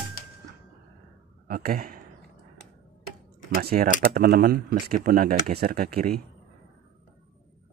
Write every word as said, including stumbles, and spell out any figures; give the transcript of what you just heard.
Oke, masih rapat teman-teman, meskipun agak geser ke kiri.